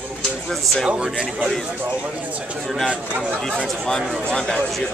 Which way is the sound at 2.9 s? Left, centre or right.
Right.